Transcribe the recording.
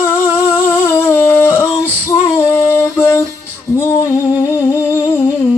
أصابتهم.